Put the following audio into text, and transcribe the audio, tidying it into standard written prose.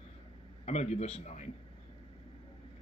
I'm going to give this a 9.